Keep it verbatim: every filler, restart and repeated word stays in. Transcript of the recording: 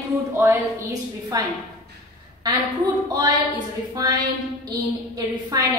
Crude oil is refined. And crude oil is refined in a refinery.